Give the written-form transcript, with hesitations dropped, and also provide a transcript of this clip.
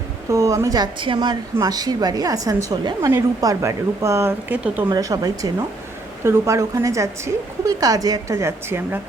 তো আমি যাচ্ছি আমার মাসির বাড়ি আসানসোলে, মানে রূপার বাড়ি। রূপাকে তো তোমরা সবাই চেনো। তো রূপার ওখানে যাচ্ছি, খুবই কাজে একটা যাচ্ছি আমরা।